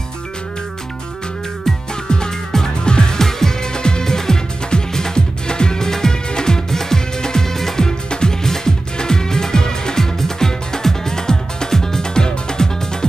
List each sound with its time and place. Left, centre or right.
2.8 s music: left
3.2 s music: centre
3.7 s music: left
8.1 s music: left